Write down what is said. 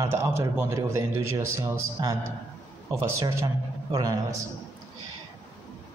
Are the outer boundary of the individual cells and of a certain organelles.